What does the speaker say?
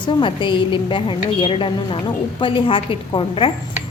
ಮತ್ತು ಈ ಲಿಂಬೆಹಣ್ಣು ಎರಡನ್ನು ನಾನು ಉಪ್ಪಲ್ಲಿ ಹಾಕಿಟ್ಕೊಂಡ್ರೆ.